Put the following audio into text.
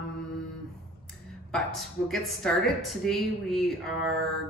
But we'll get started. Today we are